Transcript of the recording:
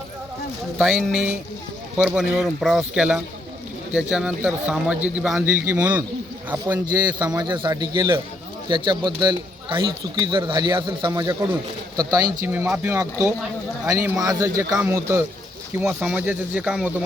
ताईंनी परभणीवरून प्रवास केला. त्याच्यानंतर सामाजिक बांधिलकी म्हणून आपण जे समाजासाठी केलं त्याच्याबद्दल काही चुकी जर झाली असेल समाजाकडून तर ताईंची मी माफी मागतो. आणि माझं जे काम होतं किंवा समाजाचं जे काम होतं.